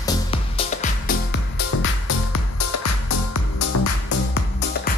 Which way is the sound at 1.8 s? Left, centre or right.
Left.